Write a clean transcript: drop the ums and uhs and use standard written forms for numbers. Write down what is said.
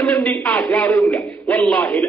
Londiŋ aasaaroolu la. Wallahi